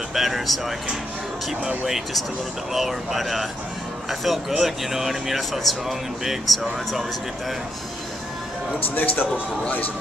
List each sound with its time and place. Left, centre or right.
0.1 s speech: centre
1.9 s speech: centre
8.9 s speech: left